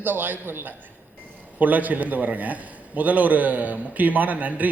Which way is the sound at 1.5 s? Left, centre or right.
Right.